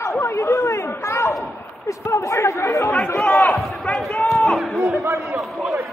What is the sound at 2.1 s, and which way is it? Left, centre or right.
Speech, left.